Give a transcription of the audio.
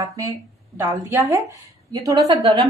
में डाल दिया है। ये थोड़ा सा गर्म।